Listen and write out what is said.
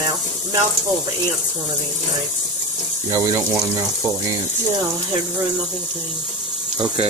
mouthful of ants one of these nights. Yeah, we don't want a mouthful of ants. No, it'd ruin the whole thing. Okay.